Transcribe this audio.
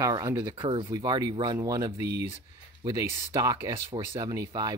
Power under the curve. We've already run one of these with a stock S475.